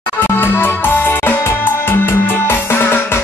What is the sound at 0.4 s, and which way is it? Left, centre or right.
Music, left.